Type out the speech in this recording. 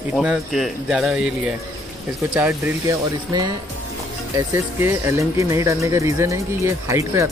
इतना ज़्यादा ये लिया है। इसको 4 ड्रिल किया और इसमें SS के LN के नहीं डालने का रीज़न है कि ये हाइट पे आता।